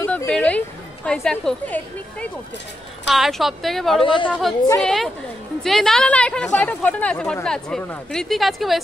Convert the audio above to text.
তো বেরোই, এই দেখো। আর সব থেকে বড় কথা হচ্ছে যে না না না, এখানে কয়েকটা ঘটনা আছে, ঘটনা আছে। ঋত্বিক আজকে।